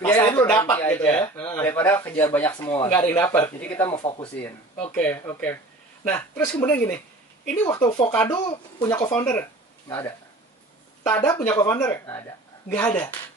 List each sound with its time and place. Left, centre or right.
0.0 s speech: centre
4.4 s speech: centre